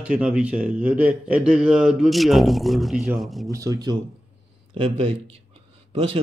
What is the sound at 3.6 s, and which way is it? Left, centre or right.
Mantra, centre.